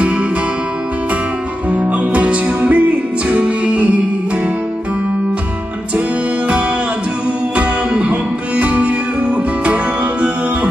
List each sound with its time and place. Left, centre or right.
1.7 s music: right
7.5 s music: right